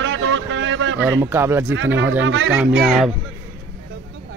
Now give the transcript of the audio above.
और मुकाबला जीतने में हो जाएंगे कामयाब।